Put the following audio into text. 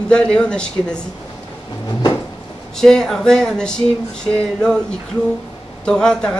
יהודה ליאון אשכנזי, שהרבה אנשים שלא עיכלו תורת.